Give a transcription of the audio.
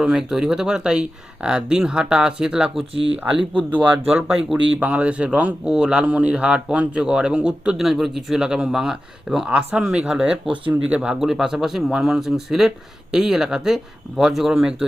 মেঘ তৈরি হতে পারে। তাই দিনহাটা, শীতলাকুচি, আলিপুরদুয়ার, জলপাইগুড়ি, বাংলাদেশের রংপুর, লালমনিরহাট, পঞ্চগড় এবং উত্তর দিনাজপুরের কিছু এলাকা এবং আসাম মেঘালয়ের পশ্চিম দিকের ভাগগুলির পাশাপাশি ময়মনসিংহ, সিলেট এই এলাকাতে বজ্রগর্ভ মেঘ তৈরি।